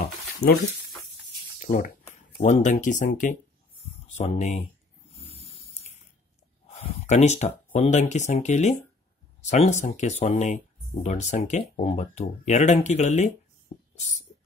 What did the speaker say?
ನೋಡ್ರಿ, ಒಂದು ಅಂಕಿ ಸಂಖ್ಯೆ 0, ಕನಿಷ್ಠ ಒಂದು ಅಂಕಿ ಸಂಖ್ಯೆಯಲ್ಲಿ ಸಣ್ಣ ಸಂಖ್ಯೆ 0, ದೊಡ್ಡ ಸಂಖ್ಯೆ 9. ಎರಡು ಅಂಕಿಗಳಲ್ಲಿ.